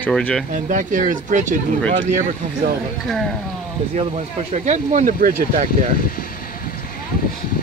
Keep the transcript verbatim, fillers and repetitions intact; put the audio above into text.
Georgia. And back there is Bridget, who Bridget. hardly ever comes over. Girl. Because the other one's pushed her. Get one to Bridget back there.